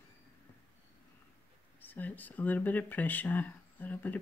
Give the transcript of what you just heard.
So it's a little bit of pressure, a little bit of